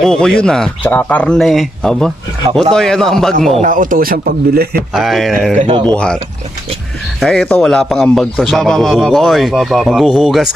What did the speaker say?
Kuko yun ah. Tsaka karne. Aba. Utoy, ano ang bag mo? Nautos ang pagbili. Ay, bubuhat. Ay, ito wala pang ambag to siya. Ba, ba, ba, ba, Oy, ba, ba, ba. maghuhugas.